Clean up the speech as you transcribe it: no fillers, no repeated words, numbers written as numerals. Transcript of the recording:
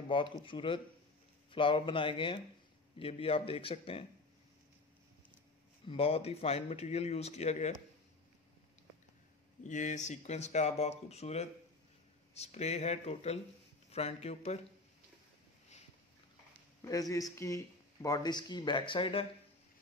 बहुत खूबसूरत फ्लावर बनाए गए हैं, ये भी आप देख सकते हैं। बहुत ही fine material use किया गया है। ये सीक्वेंस का बहुत खूबसूरत स्प्रे है टोटल फ्रंट के ऊपर। वैसे इसकी बॉडीज की बैक साइड है।